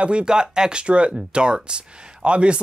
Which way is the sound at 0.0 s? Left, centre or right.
Right.